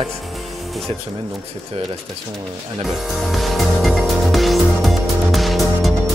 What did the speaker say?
Et cette semaine, donc, c'est la station Annabelle.